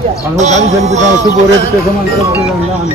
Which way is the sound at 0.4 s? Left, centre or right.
Right.